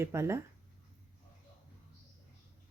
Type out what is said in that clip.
Pala.